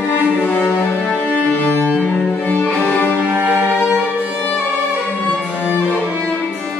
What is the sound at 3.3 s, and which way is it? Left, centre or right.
Music, right.